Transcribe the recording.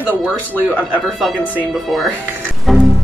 The worst loot I've ever fucking seen before.